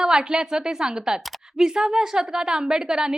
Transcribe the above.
वाटल्याचं ते सांगतात. 20व्या शतकात आंबेडकरांनी.